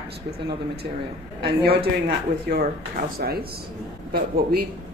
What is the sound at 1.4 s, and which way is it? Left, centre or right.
Speech, right.